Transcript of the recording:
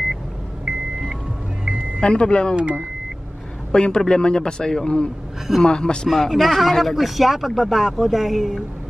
Ano problema mo, ma? O yung problema niya ba sa'yo ang mas mahalaga? Hinahanap ko siya pagbaba ko dahil